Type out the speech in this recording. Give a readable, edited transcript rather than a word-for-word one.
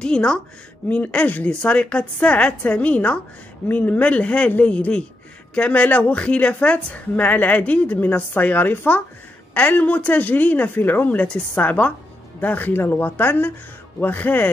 أدين من أجل سرقة ساعة ثمينة من ملهى ليلي، كما له خلافات مع العديد من الصيارفة المتاجرين في العملة الصعبة داخل الوطن وخارج.